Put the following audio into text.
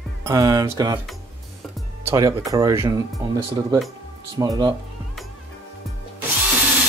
I'm just going to tidy up the corrosion on this a little bit, smart it up.